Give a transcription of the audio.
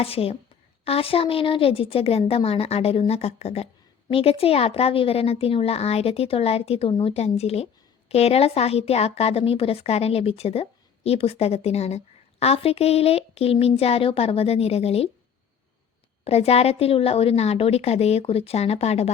ആശയം. ആശാ മേനോൻ രചിച്ച ഗ്രന്ഥമാണ് അടരുന്ന കക്കകൾ. മികച്ച യാത്രാവിവരണത്തിനുള്ള 1995-ലെ കേരള സാഹിത്യ അക്കാദമി പുരസ്കാരം ലഭിച്ചത് ഈ പുസ്തകത്തിനാണ്. ആഫ്രിക്കയിലെ കിളിമഞ്ചാരോ പർവ്വതനിരകളിൽ പ്രചാരത്തിലുള്ള ഒരു നാടോടി കഥയെക്കുറിച്ചാണ് പാഠഭാഗം.